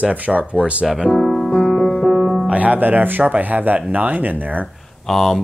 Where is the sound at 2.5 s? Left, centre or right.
Right.